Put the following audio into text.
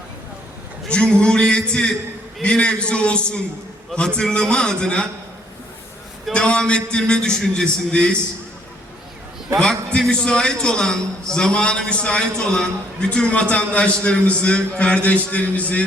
Cumhuriyeti bir nebze olsun hatırlama adına devam ettirme düşüncesindeyiz. Vakti müsait olan, zamanı müsait olan bütün vatandaşlarımızı, kardeşlerimizi.